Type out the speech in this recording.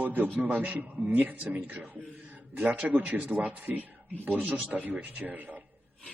Wody, obmywam się, nie chcę mieć grzechu. Dlaczego ci jest łatwiej? Bo zostawiłeś ciężar.